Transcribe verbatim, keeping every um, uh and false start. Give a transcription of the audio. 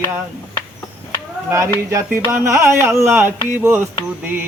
নারী জাতি বানায় আল্লাহ কি বস্তু।